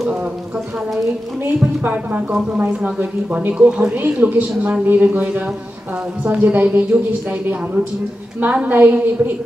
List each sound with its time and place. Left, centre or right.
1.9 s speech: right
3.5 s speech: centre
4.0 s a woman's voice: right